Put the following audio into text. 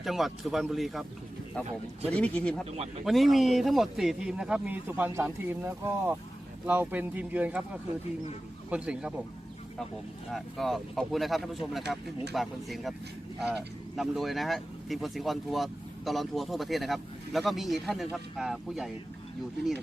จังหวัดสุพรรณบุรีครับ ครับผมวันนี้มีกี่ทีมครับ วันนี้มีทั้งหมด 4 ทีมนะครับ มีสุพรรณ3ทีมแล้วก็เราเป็นทีมเยือนครับก็คือทีมคนสิงห์ครับผม ครับผมก็ขอบคุณนะครับท่านผู้ชมนะครับที่หมูป่าคนสิงห์ครับ นำโดยนะฮะทีมคนสิงห์ออนทัวร์ตลอนทัวร์ทั่วประเทศนะครับ แล้วก็มีอีกท่านหนึ่งครับผู้ใหญ่อยู่ที่นี่.